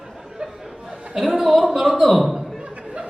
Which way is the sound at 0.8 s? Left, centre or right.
Right.